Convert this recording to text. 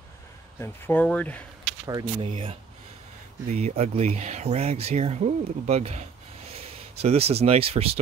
and forward. Pardon the ugly rags here. Ooh, little bug. So this is nice for